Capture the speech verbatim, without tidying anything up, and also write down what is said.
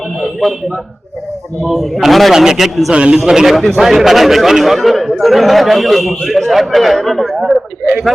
ಅಲ್ಲಿ ನಿಂತ್ಕೊ, ಹಂಗೆ ಕೇಕ್ ತಿನ್ಸೋ, ಅಲ್ಲಿ ನಿಂತ್ಕೊಳ್ಳಿ ನೀವು. ಇಂಪಾರ್ಟೆಂಟ್ ವ್ಯಕ್ತಿ ನೀವು.